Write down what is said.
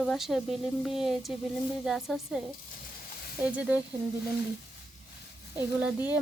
বাসায় বিলিম্বি, এই যে বিলিম্বি গাছ আছে, এই যে দেখেন বিলিম্বি, এগুলা দিয়ে।